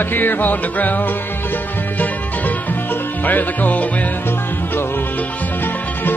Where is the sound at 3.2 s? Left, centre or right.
Left.